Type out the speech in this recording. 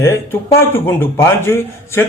துப்பாக்கி குண்டு பாஞ்சு.